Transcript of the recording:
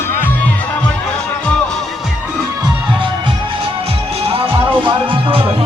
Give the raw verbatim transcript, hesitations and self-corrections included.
ફટાફટ ઝડપ રાખો. આ મારો બાર.